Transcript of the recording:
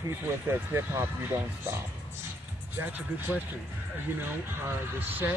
Piece where it says hip hop, you don't stop. That's a good question. The set.